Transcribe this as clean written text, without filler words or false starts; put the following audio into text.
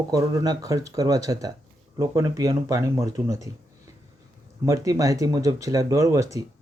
કરોડોના ખર્ચ કરવા છતાં લોકોને પીવાનું પાણી મળતું નથી. મળતી માહિતી મુજબ છેલ્લા 1.5 વર્ષથી.